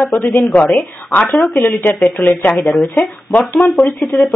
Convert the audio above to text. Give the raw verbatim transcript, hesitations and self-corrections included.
প্রতিদিন গড়ে আঠারো কিলোলিটার পেট্রোলের চাহিদা রয়েছে। বর্তমান পরিস্থিতিতে।